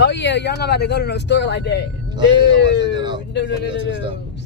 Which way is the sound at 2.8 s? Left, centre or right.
Centre.